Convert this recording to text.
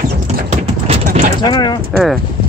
괜찮아요. 예.